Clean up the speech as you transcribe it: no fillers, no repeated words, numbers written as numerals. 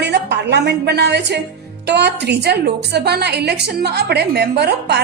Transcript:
Parliament બનાવે છે. તો આ ત્રીજા લોકસભાના ઇલેક્શનમાં આપણે મેમ્બર ઓફ